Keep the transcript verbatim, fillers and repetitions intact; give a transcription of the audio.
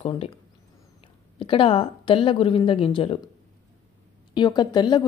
ఇక్కడ తెల్ల గురువింద గింజలు, ఈ యొక్క తెల్ల.